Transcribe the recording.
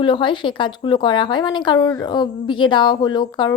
হয় সে কাজগুলো করা হয়, মানে কারোর বিয়ে দেওয়া হলো, কারোর।